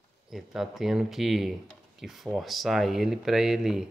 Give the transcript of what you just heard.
Ele tá tendo que forçar ele para ele.